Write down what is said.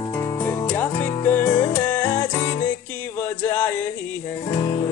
फिर क्या फिक्र है, जीने की वजह यही है।